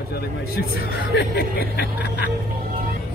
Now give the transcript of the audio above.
They might shoot somebody.